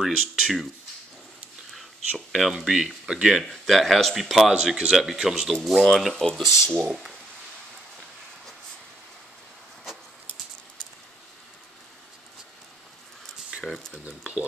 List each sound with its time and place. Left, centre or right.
0.0 s speech: centre
1.7 s a sound: centre
2.6 s speech: centre
3.4 s speech: centre
5.6 s speech: centre
6.1 s speech: centre
6.4 s speech: centre
13.7 s speech: centre
14.0 s speech: right